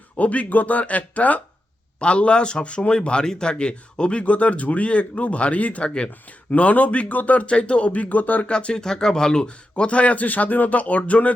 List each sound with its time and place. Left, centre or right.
0.2 s speech: left
2.0 s a man's voice: left
5.8 s a man's voice: left
6.5 s speech: left
8.4 s a man's voice: left
9.5 s speech: left